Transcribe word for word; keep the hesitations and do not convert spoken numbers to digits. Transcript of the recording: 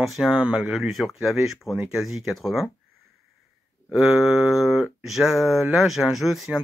L'ancien, malgré l'usure qu'il avait, je prenais quasi quatre-vingts. Euh, là, j'ai un jeu cylindre.